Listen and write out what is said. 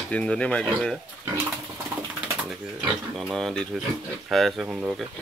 তিনিজনী মাইকী হয়। দেখিছে, দানা দি থৈছোঁ, খাই আছে সুন্দৰকৈ।